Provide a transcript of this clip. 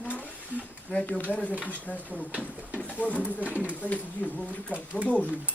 3 березня 2016 року. Спорт міста Київ та судді Головатюка продовжують.